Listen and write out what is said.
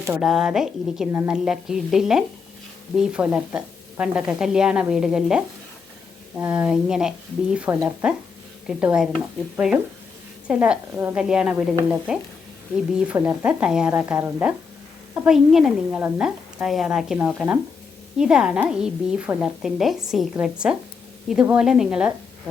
തൊടാതെ ഇരിക്കുന്ന നല്ല കിടിലൻ ബീഫ് ഒലർത്ത്. പണ്ടൊക്കെ കല്യാണ വീടുകളിൽ ഇങ്ങനെ ബീഫ് ഒലർത്ത് കിട്ടുമായിരുന്നു. ഇപ്പോഴും ചില കല്യാണ വീടുകളിലൊക്കെ ഈ ബീഫ് ഒലർത്ത് തയ്യാറാക്കാറുണ്ട്. അപ്പോൾ ഇങ്ങനെ നിങ്ങളൊന്ന് തയ്യാറാക്കി നോക്കണം. ഇതാണ് ഈ ബീഫ് ഒലർത്തിന്റെ സീക്രട്സ്. ഇതുപോലെ നിങ്ങൾ.